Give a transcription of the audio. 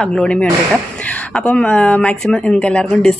Aglaonema ഉണ്ട് കേട്ടോ. അപ്പം മാക്സിമം നിങ്ങൾക്ക് എല്ലാവർക്കും.